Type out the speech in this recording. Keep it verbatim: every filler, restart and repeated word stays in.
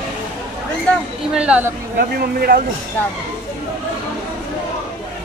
वृंदा email डाल अपनी। मैं अपनी मम्मी के डाल दूँ? डाल।